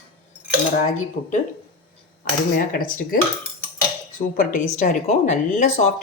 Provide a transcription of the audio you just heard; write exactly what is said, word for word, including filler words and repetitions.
நம்ம ராகி புட்டு அருமையாக கிடச்சிருக்கு. சூப்பர் டேஸ்ட்டாக இருக்கும். நல்ல சாஃப்ட்.